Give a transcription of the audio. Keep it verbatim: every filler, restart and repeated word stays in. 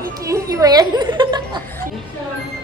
อีเวน